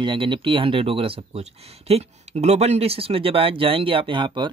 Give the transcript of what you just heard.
जाएंगे, निफ्टी 100 वगैरह सब कुछ, ठीक। ग्लोबल इंडिसेस में जब आ जाएंगे आप यहाँ पर।